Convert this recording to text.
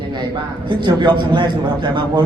ยังไงบ้าง ซึ่งเจอพี่ออฟครั้งแรกคือประทับใจมากเพราะ